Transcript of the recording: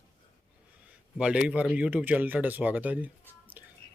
بل dairy farm YouTube channel تہاڈا سواگت ہے جی۔